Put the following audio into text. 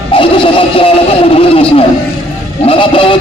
5 సంవత్సరాలకు 3,000 చేసినారు. మన ప్రభుత్వం.